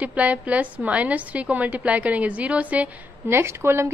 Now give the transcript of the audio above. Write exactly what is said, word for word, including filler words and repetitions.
Multiply plus minus three को multiply करेंगे zero से, नेक्स्ट कॉलम।